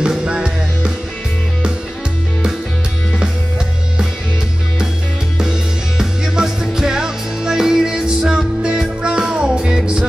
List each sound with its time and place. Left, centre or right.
0.0 s music: right
5.9 s music: centre